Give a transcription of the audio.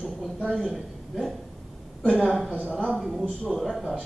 Metropolitan yönetimde önem kazanan bir unsur olarak karşımıza.